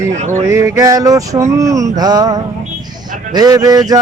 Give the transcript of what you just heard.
হয়ে গেল সন্ধ্যা, ভেবে।